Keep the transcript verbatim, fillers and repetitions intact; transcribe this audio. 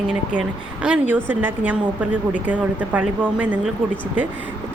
ഇങ്ങനെയൊക്കെയാണ്. അങ്ങനെ ജ്യൂസ് ഉണ്ടാക്കി ഞാൻ മൂപ്പർക്ക് കുടിക്കാൻ കൊടുത്ത്, പള്ളി പോകുമ്പോൾ നിങ്ങൾ കുടിച്ചിട്ട്.